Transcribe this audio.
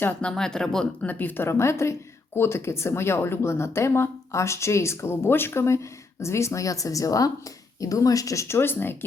На метр або на 1,5 метри. Котики — це моя улюблена тема, а ще й з клубочками. Звісно, я це взяла і думаю, що щось на якісь.